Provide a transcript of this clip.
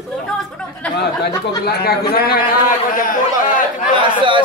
Seronok, seronok. Ah, tadi kau gelakkan aku sangat. Ah, kau jemput lah. Masa.